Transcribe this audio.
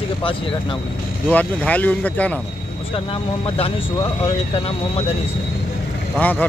के पास ये घटना हुई। जो आदमी घायल हुए उनका क्या नाम है? उसका नाम मोहम्मद दानिश हुआ और एक का नाम मोहम्मद अनीस है। कहाँ घर?